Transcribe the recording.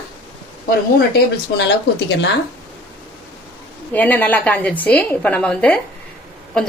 ஒரு 3 table spoon அளவுக்கு ஊற்றிக்கலாம். எண்ணெய் நல்லா காஞ்சிருச்சு. இப்போ நம்ம வந்து கொஞ்சம்